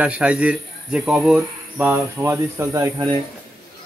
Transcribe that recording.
সাইজির যে কবর বা সমাধিস্থলটা এখানে।